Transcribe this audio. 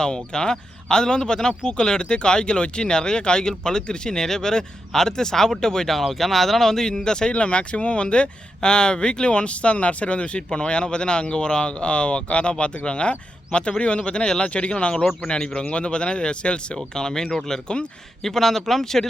ஆகும். ஓகே, அதில் வந்து பார்த்தீங்கன்னா பூக்கள் எடுத்து காய்கள் வச்சு நிறைய காய்கள் பழுத்துருச்சு. நிறைய பேர் அறுத்து சாப்பிட்டு போயிட்டாங்க. ஓகே, ஆனால் அதனால் வந்து இந்த சைடில் மேக்ஸிமம் வந்து வீக்லி ஒன்ஸ் தான் அந்த நர்சரி வந்து விசிட் பண்ணுவோம். ஏன்னா பார்த்தீங்கன்னா அங்கே ஒரு அக்கா தான் பார்த்துக்குறாங்க. மற்றபடி வந்து பார்த்தீங்கன்னா எல்லா செடிகளும் நாங்கள் லோட் பண்ணி அனுப்பிடுவோம். இங்கே வந்து பார்த்தீங்கன்னா சேல்ஸ், ஓகேங்களா, மெயின் ரோட்டில் இருக்கும். இப்போ நான் அந்த ப்ளம் செடி.